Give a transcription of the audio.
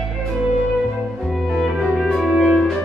(no speech)